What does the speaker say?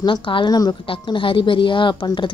காலை நம்மளுக்கு டக்குன்னு ஹரிபரியாக பண்ணுறதுக்கு.